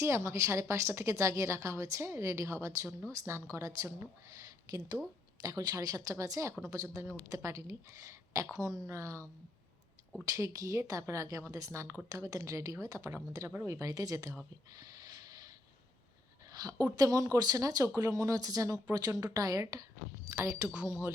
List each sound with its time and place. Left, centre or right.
0.0 s a woman's voice: right
5.4 s a woman's voice: right
10.2 s a woman's voice: right
14.7 s snort: right
16.5 s a sound: right
16.7 s speech: right
20.3 s a woman's voice: right